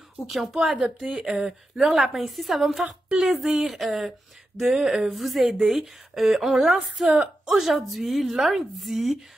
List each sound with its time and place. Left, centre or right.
0.3 s a woman's voice: centre
1.8 s a woman's voice: centre
7.2 s speech: centre
7.6 s a woman's voice: centre